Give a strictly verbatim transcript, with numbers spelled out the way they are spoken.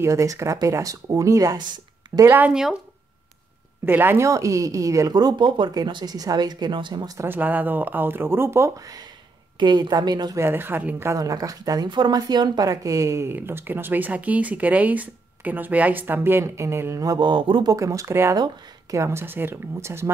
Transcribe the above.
De Scraperas Unidas del año, del año y, y del grupo, porque no sé si sabéis que nos hemos trasladado a otro grupo, que también os voy a dejar linkado en la cajita de información para que los que nos veis aquí, si queréis, que nos veáis también en el nuevo grupo que hemos creado, que vamos a ser muchas más.